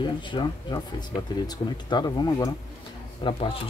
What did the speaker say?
A gente já fez. Bateria desconectada. Vamos agora para a parte de